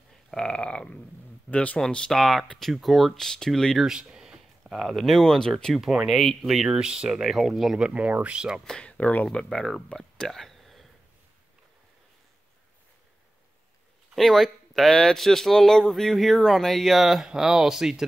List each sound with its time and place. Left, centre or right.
0.3 s a sound: centre
1.5 s speech: left
1.9 s speech: centre
2.1 s speech: centre
3.2 s speech: centre
3.8 s a sound: centre
4.7 s speech: centre
5.2 s speech: centre
6.4 s speech: centre
7.2 s speech: centre
7.8 s speech: right
8.8 s speech: left
9.3 s speech: centre
14.1 s speech: centre